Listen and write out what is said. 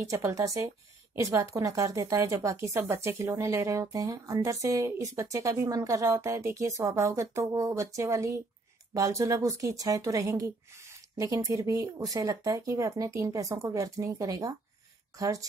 चपलता से इस बात को नकार देता है जब बाकी सब बच्चे खिलौने ले रहे होते हैं। अंदर से इस बच्चे का भी मन कर रहा होता है। देखिए, स्वभावगत तो वो बच्चे वाली बाल सुलभ उसकी इच्छाएं तो रहेंगी, लेकिन फिर भी उसे लगता है कि वह अपने 3 पैसों को व्यर्थ नहीं करेगा खर्च।